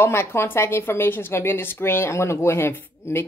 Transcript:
All my contact information is going to be on the screen. I'm going to go ahead and make